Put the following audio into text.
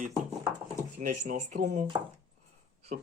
Від кінечного струму, щоб